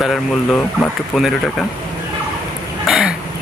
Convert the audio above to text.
চারার মূল্য মাত্র 15 টাকা।